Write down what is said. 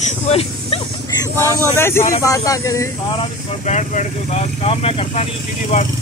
मामू वैसे भी बात ना करें। सारा दिन बैठ बैठ के उदास, काम मैं करता नहीं, सीधी बात।